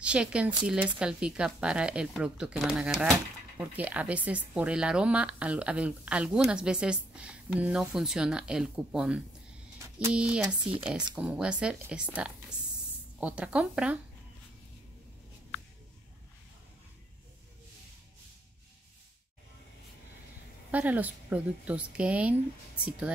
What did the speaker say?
Chequen si les califica para el producto que van a agarrar, porque a veces por el aroma, algunas veces no funciona el cupón. Y así es como voy a hacer esta otra compra. Para los productos Gain, si todavía